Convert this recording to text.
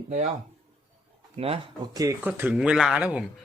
แล้ว นะโอเคก็ถึงเวลาแล้วผม